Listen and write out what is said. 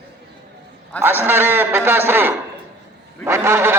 असणारे पिताश्री विठ्ठलजी.